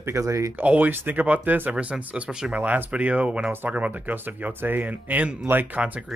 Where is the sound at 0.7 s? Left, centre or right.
Right.